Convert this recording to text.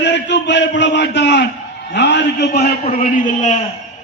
எதற்கும் பயப்பட மாட்டான், யாருக்கும் பயப்பட வேண்டியதில்லை.